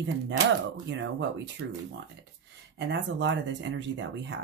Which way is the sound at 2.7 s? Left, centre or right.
Right.